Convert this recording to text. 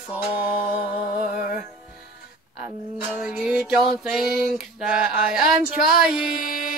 I know you don't think that I am trying.